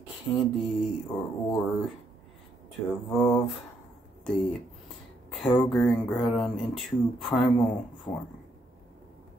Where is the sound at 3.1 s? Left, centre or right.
Centre.